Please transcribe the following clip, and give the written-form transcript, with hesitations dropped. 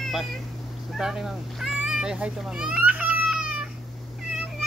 Pa, punta kay Mami. Say hi to Mami.